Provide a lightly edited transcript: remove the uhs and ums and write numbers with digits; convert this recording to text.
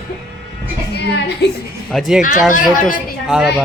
હજી એક ચાન્સ જોતો. આ.